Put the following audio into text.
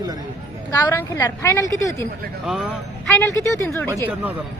गावरान खिल्लार. फायनल किती होतील? फायनल किती होतील जोडीचे? 95,000.